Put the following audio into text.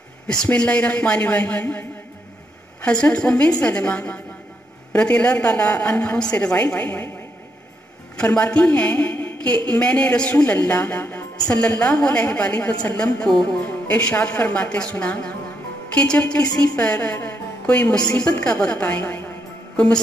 बिस्मिल्लाहिर्रहमानिर्रहीम। हज़रत उम्मे सलमा रज़ियल्लाहु ताला अन्हा से रवायत है, फरमाती हैं कि मैंने रसूल अल्लाह सल्लल्लाहु अलैहि वसल्लम को इरशाद फरमाते सुना कि जब किसी पर कोई मुसीबत का वक्त आए, कोई।